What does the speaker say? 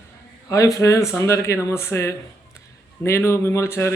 Hi friends, అందరికీ నమస్తే. నేను మిమ్మల్చారి.